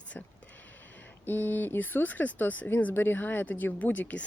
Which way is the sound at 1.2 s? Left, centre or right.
Left.